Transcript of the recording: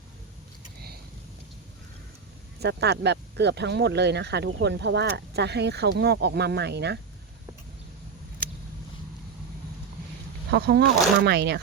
จะตัดแบบเกือบทั้งหมดเลยนะคะทุกคนเพราะว่าจะให้เขางอกออกมาใหม่นะ พอเขางอกออกมาใหม่เนี่ย